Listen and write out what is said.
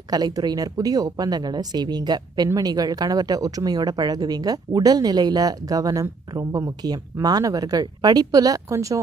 கலைத்துறையினர் புதிய ஒப்பந்தங்களை செய்வீங்க. பெண்மணிகள் கணவர்கிட்ட ஒற்றுமையோட பழகுவீங்க. உடல் நிலையில கவனம் ரொம்ப முக்கியம். மாணவர்கள் படிப்புல கொஞ்சம்